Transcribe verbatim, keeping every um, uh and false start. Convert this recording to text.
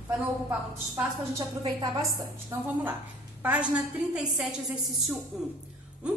Para não ocupar muito espaço, para a gente aproveitar bastante. Então, vamos lá. Página trinta e sete, exercício um. Um.